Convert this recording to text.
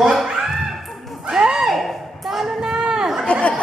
Hey! Talo na!